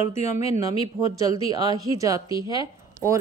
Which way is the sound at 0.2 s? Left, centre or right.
Left.